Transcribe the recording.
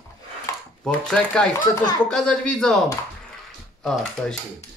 Poczekaj, chcę coś pokazać widzom. A, z całej siły.